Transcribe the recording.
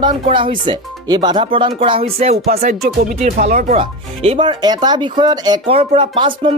প্ৰদান কৰা হৈছে। এই বাধা প্ৰদান কৰা হৈছে উপাচাৰ্য কমিটিৰ ফালৰ পৰা। এইবাৰ এটা বিষয়ত 1ৰ পৰা 5 নম্বৰ।